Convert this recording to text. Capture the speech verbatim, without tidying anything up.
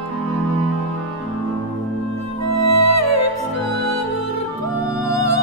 (no speech)